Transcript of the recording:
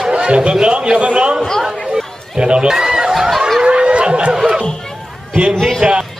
อย่าเพิ่งร้องอย่าเพิ่งร้อง เดี๋ยวเราลง เพียงที่จะ